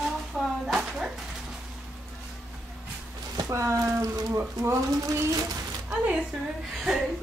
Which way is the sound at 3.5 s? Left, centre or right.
Right.